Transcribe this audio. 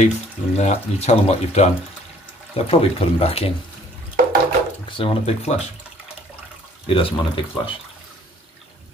Them that, and you tell them what you've done, they'll probably put them back in because they want a big flush. Who doesn't want a big flush?